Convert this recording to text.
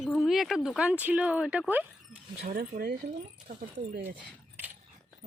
ঘুগনির একটা দোকান ছিল, ওটা কই? ঝড়ে পড়ে গেছিল না, তারপর তো উড়ে গেছে।